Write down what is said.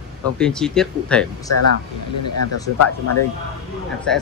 Thông tin chi tiết cụ thể của xe nào thì hãy liên hệ em theo số điện thoại trên màn hình. Em sẽ.